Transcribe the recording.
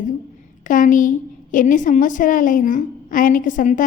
కానీ ఎన్ని సంవత్సరాలైనా ఆయనకి సంతానం.